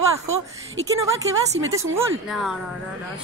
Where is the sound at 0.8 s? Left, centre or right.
Centre.